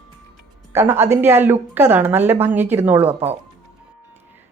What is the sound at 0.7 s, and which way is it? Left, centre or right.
Speech, centre.